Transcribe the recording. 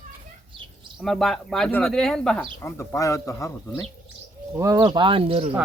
અમાર બાજુમાં જ રહે ને પાહા. આમ તો પાયો હોત તો સારું હતું નહીં. હોવે હોવે, પાવાની જરૂર.